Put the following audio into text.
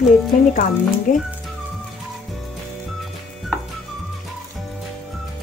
Plate में निकाल लेंगे।